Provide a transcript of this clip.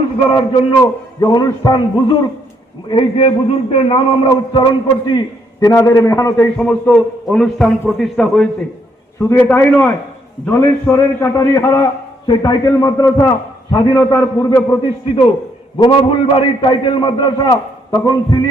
করার জন্য যে অনুষ্ঠান বুজুর্গ, এই যে বুজুর্গদের নাম আমরা উচ্চারণ করছি, তেনাদের মেহনতে এই সমস্ত অনুষ্ঠান প্রতিষ্ঠা হয়েছে। শুধু এটাই নয়, জলেশ্বরের কাটারিহারা সেই টাইটেল মাদ্রাসা স্বাধীনতার পূর্বে প্রতিষ্ঠিত, গোমাফুলবাড়ির টাইটেল মাদ্রাসা তখন।